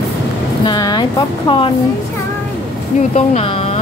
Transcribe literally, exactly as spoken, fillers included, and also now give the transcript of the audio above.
ไหนป๊อปคอร์น ไม่ใช่ อยู่ตรงไหน